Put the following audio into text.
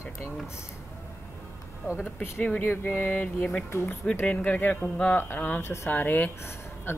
Settings. Okay, तो पिछली video के लिए मैं ट्रूप्स भी ट्रेन करके रखूँगा आराम से सारे।